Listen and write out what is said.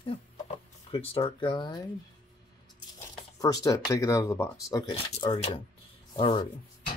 Yeah. Quick start guide. First step, take it out of the box. Okay, already done. Alrighty.